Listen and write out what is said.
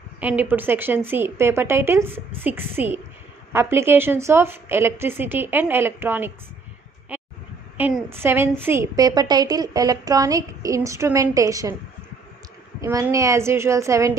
And ఇప్పుడు section C paper titles 6C applications of electricity and electronics and 7C paper title electronic instrumentation. ఇవన్నీ as usual 70.